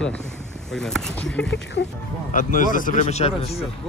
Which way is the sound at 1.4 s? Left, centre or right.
Left.